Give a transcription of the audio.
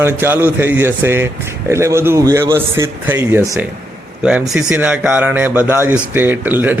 ચાલુ થઈ જશે, એટલે બધું વ્યવસ્થિત થઈ જશે. તો એમસીસીના કારણે બધા જ સ્ટેટ.